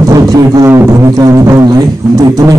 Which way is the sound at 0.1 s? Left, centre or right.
Right.